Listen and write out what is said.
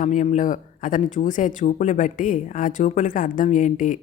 సమయంలో అతను చూసే చూపులు బట్టి ఆ చూపులకు అర్థం ఏంటి?